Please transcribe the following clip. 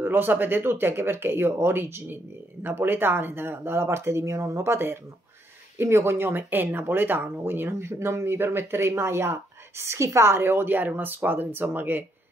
Lo sapete tutti, anche perché io ho origini napoletane dalla parte di mio nonno paterno. Il mio cognome è napoletano, quindi non mi permetterei mai a schifare o odiare una squadra, insomma, che